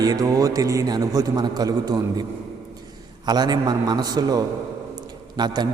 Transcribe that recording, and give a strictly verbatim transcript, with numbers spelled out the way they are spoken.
ఏదో తెలియని అనుభూతి మనకు కలుగుతుంది. అలానే మన మనస్సులో నా తండ్రి.